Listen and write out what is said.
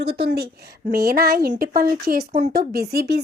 జరుగుతుంది. మీనా ఇంటి పనులు చేసుకుంటూ బిజీ.